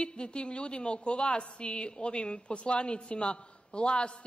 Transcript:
Tim ljudima oko vas i ovim poslanicima vlasti.